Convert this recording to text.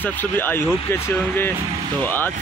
सब सभी I hope के अच्छे होंगे। तो आज।